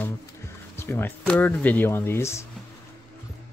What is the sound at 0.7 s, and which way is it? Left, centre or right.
Speech, centre.